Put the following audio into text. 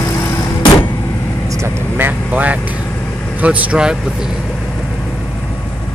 It's got the matte black hood stripe with the